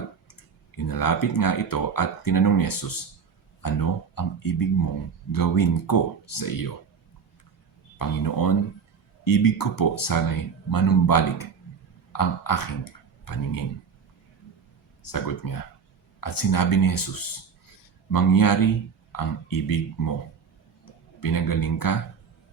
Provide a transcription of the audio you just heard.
Inalapit nga ito at tinanong ni Jesus, "Ano ang ibig mong gawin ko sa iyo?" "Panginoon, ibig ko po sana'y manumbalik ang aking paningin," sagot niya. At sinabi ni Jesus, "Mangyari ang ibig mo. Pinagaling ka."